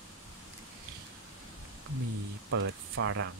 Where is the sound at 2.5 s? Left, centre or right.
Right.